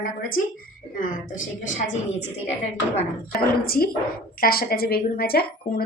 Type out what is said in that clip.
করেছি, তো সেগুলো সাজিয়ে নিয়েছি। তো এটা একটা রিল বানাবো। এখন লুচি, তার সাথে আছে বেগুন ভাজা, কুমড়ো।